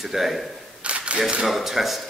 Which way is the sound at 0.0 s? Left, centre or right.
Centre.